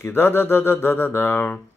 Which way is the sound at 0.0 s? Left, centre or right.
Left.